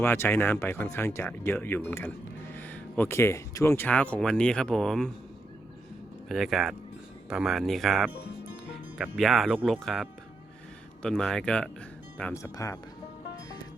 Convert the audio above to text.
ว่าใช้น้ำไปค่อนข้างจะเยอะอยู่เหมือนกัน โอเค ช่วงเช้าของวันนี้ครับผม บรรยากาศประมาณนี้ครับ กับหญ้ารกๆครับ ต้นไม้ก็ตามสภาพ